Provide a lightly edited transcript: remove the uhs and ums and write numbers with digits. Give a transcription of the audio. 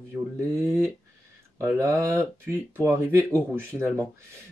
Violet, voilà, puis pour arriver au rouge finalement.